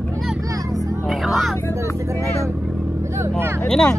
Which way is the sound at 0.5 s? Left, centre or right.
Right.